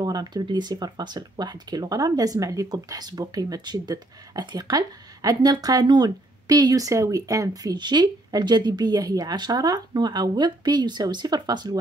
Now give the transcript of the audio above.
تمد لي 0.1 كيلوغرام. لازم عليكم تحسبوا قيمة شدة الثقل. عندنا القانون P يساوي M في G، الجاذبية هي 10، نعوض P يساوي 0.1.